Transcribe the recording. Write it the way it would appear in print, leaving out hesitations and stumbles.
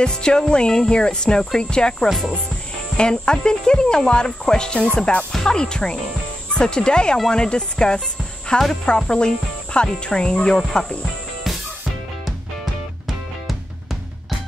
It's Jolene here at Snowcreek Jack Russell's, and I've been getting a lot of questions about potty training. So today I want to discuss how to properly potty train your puppy.